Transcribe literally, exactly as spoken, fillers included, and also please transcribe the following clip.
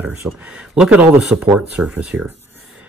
So look at all the support surface here.